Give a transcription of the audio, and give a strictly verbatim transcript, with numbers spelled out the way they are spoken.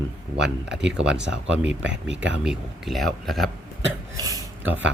วันอาทิตย์กับวันเสาร์ก็มี แปด มี เก้า มี หก อยู่แล้วนะครับ ก็ฝาก